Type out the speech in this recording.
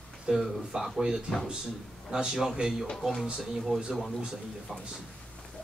的法规的调试，那希望可以有公民审议或者是网络审议的方式。